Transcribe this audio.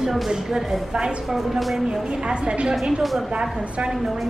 With good advice for Noemi, and we ask that your angels of God concerning Noemi.